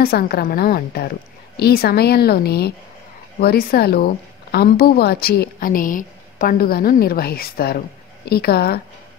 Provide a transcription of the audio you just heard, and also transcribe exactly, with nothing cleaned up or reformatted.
సంక్రమణం అంటారు. ఈ సమయంలోనే ఒరిస్సాలో అంబువాచి అనే పండుగను నిర్వహిస్తారు. ఇక.